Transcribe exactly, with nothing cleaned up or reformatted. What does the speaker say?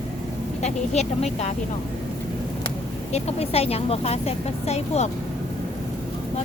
มีแต่เห็ดอเมริกาพี่น้อง เห็ดเขาไปใส่หยังบ่คะใส่ใส่พวก